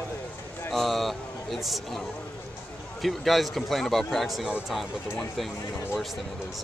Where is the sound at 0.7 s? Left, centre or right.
Centre.